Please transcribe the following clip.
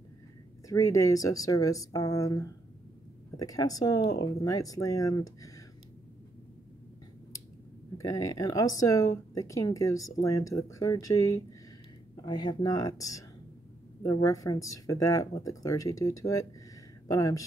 3 days of service on at the castle or the knight's land. Okay, and also the king gives land to the clergy. I have not the reference for that, what the clergy do to it, but I'm